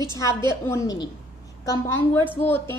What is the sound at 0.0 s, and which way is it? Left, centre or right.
Speech, centre.